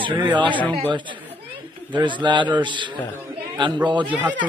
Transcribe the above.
It's really awesome, but there is ladders and road you have to.